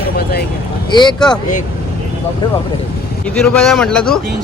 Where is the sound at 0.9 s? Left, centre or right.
Centre.